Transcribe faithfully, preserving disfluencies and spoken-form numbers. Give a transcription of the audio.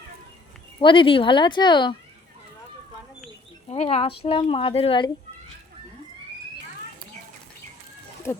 ও দিদি, ভালো আছো? এই আসলাম মাদের বাড়ি। তো।